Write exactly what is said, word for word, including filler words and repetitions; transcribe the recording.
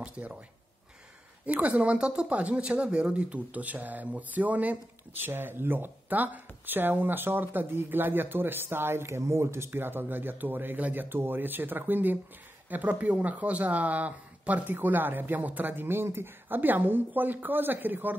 Nostri eroi. In queste novantotto pagine c'è davvero di tutto, c'è emozione, c'è lotta, c'è una sorta di gladiatore style che è molto ispirato al gladiatore, ai gladiatori, eccetera, quindi è proprio una cosa particolare, abbiamo tradimenti, abbiamo un qualcosa che ricorda